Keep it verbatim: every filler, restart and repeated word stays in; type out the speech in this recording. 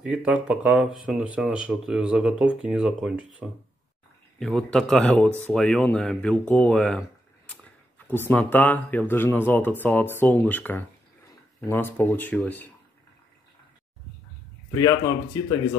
И так пока все, все наши вот заготовки не закончатся. И вот такая вот слоеная белковая вкуснота, я бы даже назвал этот салат солнышко, у нас получилось. Приятного аппетита, не забывайте.